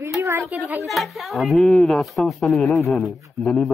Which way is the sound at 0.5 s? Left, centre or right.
Right.